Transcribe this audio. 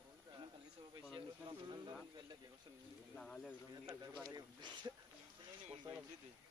Laga le ekdom.